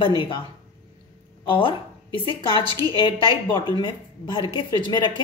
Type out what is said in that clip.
बनेगा। और इसे कांच की air tight bottle में भर के फ्रिज में रखें।